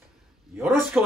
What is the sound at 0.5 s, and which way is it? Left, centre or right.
Speech, centre.